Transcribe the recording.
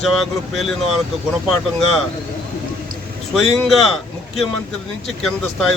చవాకులు పేలిన వాళ్ళకు గుణపాఠంగా స్వయంగా ముఖ్యమంత్రి నుంచి కింద స్థాయి.